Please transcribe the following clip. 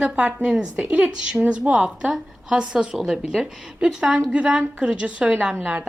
Partnerinizle iletişiminiz bu hafta hassas olabilir. Lütfen güven kırıcı söylemlerden